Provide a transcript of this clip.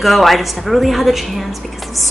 Go. I just never really had the chance because of